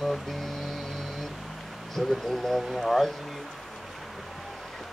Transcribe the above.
مبين. صدق الله العظيم.